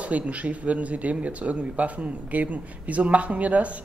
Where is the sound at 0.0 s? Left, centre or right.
Right.